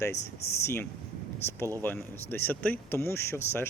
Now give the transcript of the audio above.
Десь 7,5 з 10, тому що все ж.